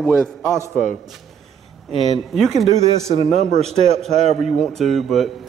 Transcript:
With Ospho. And you can do this in a number of steps however you want to, but